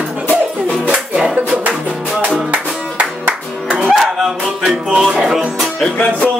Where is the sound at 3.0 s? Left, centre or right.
Right.